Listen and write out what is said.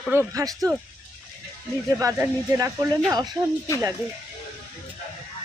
অভ্যাস তো, নিজে বাজার নিজে না করলে না অশান্তি লাগে।